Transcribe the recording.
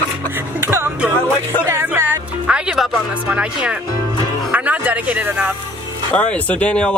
I give up on this one. I can't. I'm not dedicated enough. All right, so Danielle.